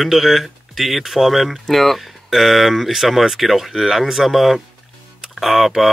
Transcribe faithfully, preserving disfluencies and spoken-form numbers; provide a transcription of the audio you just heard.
Gesündere Diätformen. Ja. Ähm, ich sag mal, es geht auch langsamer, aber